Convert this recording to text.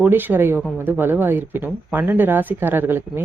கோடீஸ்வர யோகம் வந்து வலுவாக இருப்பினும் 12 ராசிக்காரர்களுக்குமே